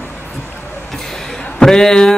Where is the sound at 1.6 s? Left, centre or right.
Centre.